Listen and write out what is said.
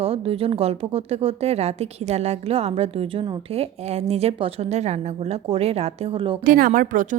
দুজন গল্প করতে করতে রাতে খিদা লাগলো, আমরা দুজন উঠে নিজের পছন্দের রান্নাগুলো করে রাতে হলো। দিন আমার প্রচণ্ড।